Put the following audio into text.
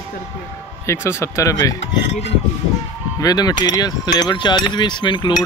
170 रुपये with material, labour charges भी इसमें इंक्लूड।